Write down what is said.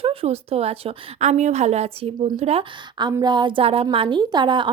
সুস্থ আছো। আমিও ভালো আছি। বন্ধুরা, আমরা যারা মানি তারা।